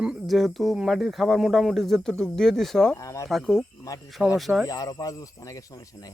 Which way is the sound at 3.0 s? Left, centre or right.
Left.